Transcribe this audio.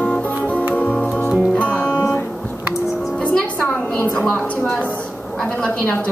This next song means a lot to us. I've been lucky enough to